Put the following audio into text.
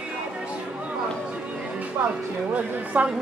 报警，我是上。